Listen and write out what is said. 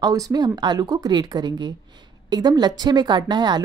और इसमें हम आलू को ग्रेट करेंगे। एकदम लच्छे में काटना है आलू।